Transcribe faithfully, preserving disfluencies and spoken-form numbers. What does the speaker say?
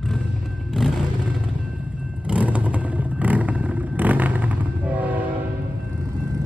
(no speech)